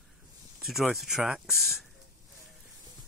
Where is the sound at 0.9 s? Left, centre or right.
Centre.